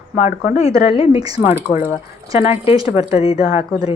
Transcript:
ಮಾಡಿಕೊಂಡು ಇದರಲ್ಲಿ ಮಿಕ್ಸ್ ಮಾಡ್ಕೊಳ್ಳುವ. ಚೆನ್ನಾಗಿ ಟೇಸ್ಟ್ ಬರ್ತದೆ ಇದು ಹಾಕೋದ್ರಿಂದ.